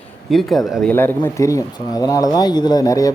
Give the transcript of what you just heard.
இருக்காது. அது எல்லாருக்குமே தெரியும். ஸோ அதனால தான் இதில் நிறைய.